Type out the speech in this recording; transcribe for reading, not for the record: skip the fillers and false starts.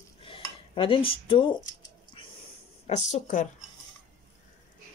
غادي نشدو السكر.